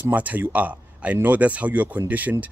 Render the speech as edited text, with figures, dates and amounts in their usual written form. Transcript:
Smarter you are. I know that's how you are conditioned.